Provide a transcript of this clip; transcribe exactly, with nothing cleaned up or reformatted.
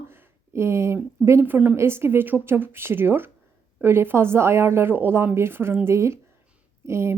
E, benim fırınım eski ve çok çabuk pişiriyor. Öyle fazla ayarları olan bir fırın değil. E,